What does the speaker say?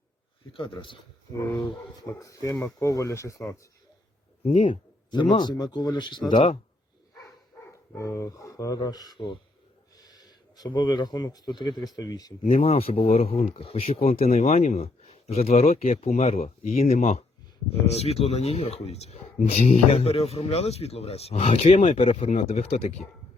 Яка адреса? Максима Коваля, 16. Ні, нема. Це Максима Коваля 16? Да. Хорошо. Особовий рахунок 103 308. Нема особового рахунку. Ващук Валентина Іванівна вже 2 роки як померла, її нема. Світло на ній рахується? Ні, Ви переоформляли світло в РЕСі? А чого я маю переоформляти? Ви хто такі?